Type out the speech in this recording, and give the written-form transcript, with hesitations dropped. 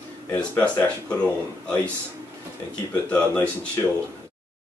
And it's best to actually put it on ice and keep it nice and chilled.